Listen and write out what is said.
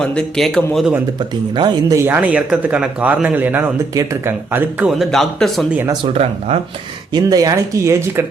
வந்து கேட்கும் போது வந்து பார்த்தீங்கன்னா இந்த யானை இறக்கிறதுக்கான காரணங்கள் என்னன்னு வந்து கேட்டிருக்காங்க. அதுக்கு வந்து டாக்டர்ஸ் வந்து என்ன சொல்கிறாங்கன்னா, இந்த யானைக்கு ஏஜ்.